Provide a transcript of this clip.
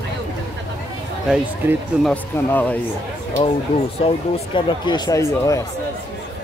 É inscrito no nosso canal aí, ó. Ó o doce quebra-queixo aí, ó. É.